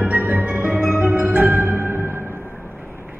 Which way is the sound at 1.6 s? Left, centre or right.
Right.